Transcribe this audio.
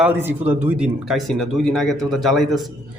জাল দিছি পুরো 2 দিন খাইছি না, 2 দিন আগে তো ওটা জ্বালাইতেছি।